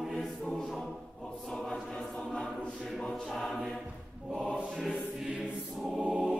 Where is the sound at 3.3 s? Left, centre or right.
Centre.